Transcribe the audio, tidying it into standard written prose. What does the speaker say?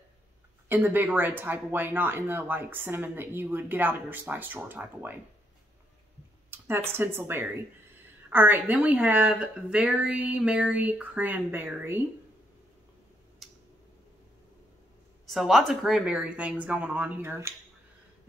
In the big red type of way, not in the like cinnamon that you would get out of your spice drawer type of way. That's Tinselberry. All right, then we have Very Merry Cranberry. So lots of cranberry things going on here.